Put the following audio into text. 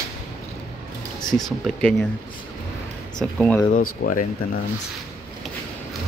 Sí, son pequeñas. Son como de 2.40 nada más.